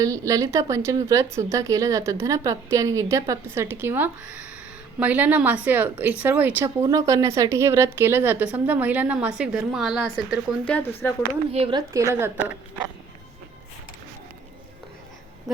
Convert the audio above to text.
ललिता पंचमी व्रतसुद्धा केलं जातं. धनप्राप्ती आणि विद्याप्राप्तीसाठी किंवा महिलांना मासे सर्व इच्छा पूर्ण करण्यासाठी हे व्रत केलं जातं. समजा महिलांना मासिक धर्म आला असेल तर कोणत्या दुसऱ्याकडून हे व्रत केलं जातं.